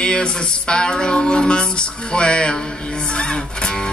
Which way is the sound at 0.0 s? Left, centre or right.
Left.